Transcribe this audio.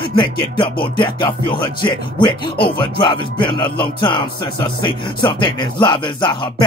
Naked double deck, I feel her jet wick. Overdrive, it's been a long time since I seen something as live as I her back.